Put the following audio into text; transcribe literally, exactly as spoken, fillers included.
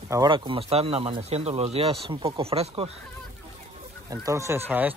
Ahora como están amaneciendo los días un poco frescos, entonces a